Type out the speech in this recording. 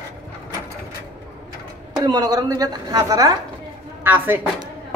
মনে গরন দে ইবাত হাছারা আছে।